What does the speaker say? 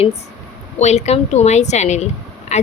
Welcome to my channel.